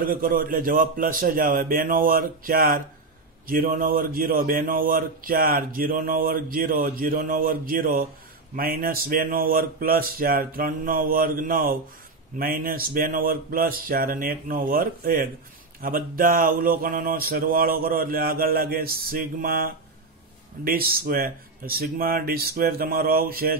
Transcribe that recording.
વર્ગ કરો એટલે જવાબ પ્લસ જ આવે. બેનો વર્ગ ચાર, જીરોનો વર્ગ જીરો, બેનો વર્ગ ચાર, જીરોનો વર્ગ જીરો, જીરોનો વર્ગ જીરો, માઇનસ બેનો વર્ગ પ્લસ ચાર, ત્રણનો વર્ગ નવ, માઇનસ બેનો વર્ગ પ્લસ ચાર અને એકનો વર્ગ એક. આ બધા અવલોકનોનો સરવાળો કરો એટલે આગળ લાગે sigma D square. તો sigma D square તમારો આવશે.